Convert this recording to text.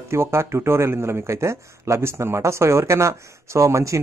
ప్రతి ఒక్క ట్యూటోరియల్ ఇందులో మీకు అయితే లభిస్తుంది అనమాట. సో ఎవరికైనా సో మంచి